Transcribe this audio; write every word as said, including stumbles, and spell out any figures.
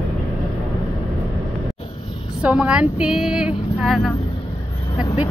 So mga auntie, ano, nagbit.